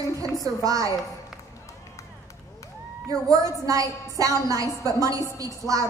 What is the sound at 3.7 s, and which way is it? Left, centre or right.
A woman's voice, right.